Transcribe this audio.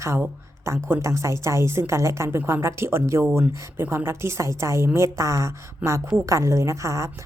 เขาต่างคนต่างใส่ใจ ซึ่งกันและกันเป็นความรักที่อ่อนโยน เป็นความรักที่ใส่ใจเมตตามาคู่กันเลยนะคะ